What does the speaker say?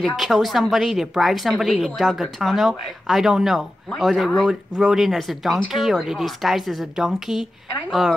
They kill somebody, they bribe somebody, they dug a tunnel. I don't know. Or they rode in as a donkey, or they disguised as a donkey.